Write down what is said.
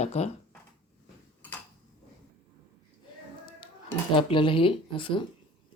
टाका. आता आपल्याला हे असं.